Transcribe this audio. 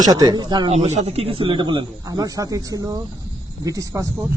সাথে? আপনার সাথে কি কি ছিল এটা বলেন। আমার সাথে ছিল ব্রিটিশ পাসপোর্ট।